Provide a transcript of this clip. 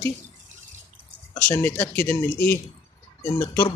عشان نتأكد ان الايه، ان التربة.